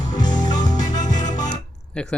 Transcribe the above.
দেখছেন।